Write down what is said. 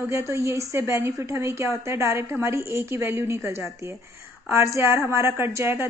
हो गया। तो ये इससे बेनिफिट हमें क्या होता है, डायरेक्ट हमारी ए की वैल्यू निकल जाती है। आर से आर हमारा कट जाएगा।